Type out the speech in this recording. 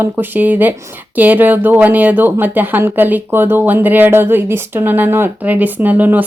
ಖುಷಿ ಇದೆ. ಕೇರೋದು, ಒನೆಯೋದು ಮತ್ತು ಹನ್ಕಲ್ ಇಕ್ಕೋದು, ಒಂದ್ರೆಡೋದು, ಇದಿಷ್ಟು ನಾನು ಟ್ರೆಡಿಷ್ನಲ್ಲು.